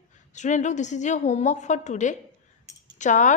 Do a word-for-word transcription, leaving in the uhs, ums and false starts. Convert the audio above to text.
Student, look, this is your homework for today. Chart.